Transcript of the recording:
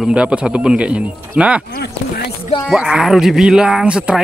Belum dapat satupun kayaknya nih. Nah, baru dibilang strike.